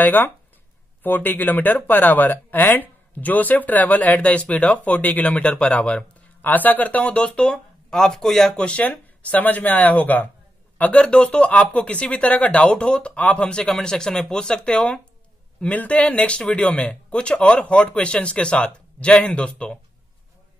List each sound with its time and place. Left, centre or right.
0.0 s speech: left
6.4 s speech: left